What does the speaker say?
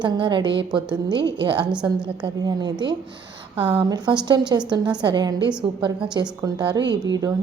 Ready అయిపోతుంది అలసందల curry అనేది. మీరు ఫస్ట్ టైం చేస్తున్నా సరే అండి, సూపర్గా చేసుకుంటారు. ఈ వీడియోని.